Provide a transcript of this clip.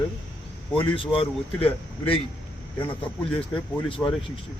Police వారు ఒత్తిడి గురై ఏమైనా తప్పులు చేస్తే పోలీసు వారే.